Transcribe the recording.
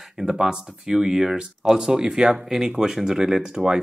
in the past few years. Also, if you have any questions related to